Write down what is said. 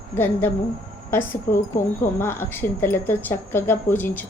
గంధము, పసుపు, కుంకుమ, అక్షింతలతో చక్కగా పూజించు.